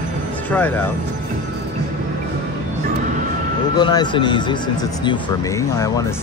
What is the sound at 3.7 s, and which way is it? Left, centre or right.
Speech, centre.